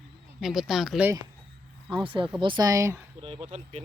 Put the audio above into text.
แม่บุตาก็เลย เอาเสื้อก็บ่ใส่ ผู้ใดบ่ทันเป็น